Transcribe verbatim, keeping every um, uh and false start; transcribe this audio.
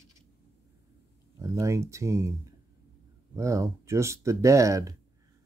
A nineteen. Well, just the dad.